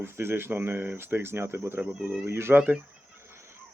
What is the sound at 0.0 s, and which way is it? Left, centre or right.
Speech, right.